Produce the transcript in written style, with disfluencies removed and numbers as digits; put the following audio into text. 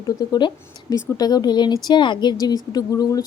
করে বিস্কুটটাকেও ঢেলে নিচ্ছি। আর আগের যে বিস্কুটের গুঁড়োগুলো।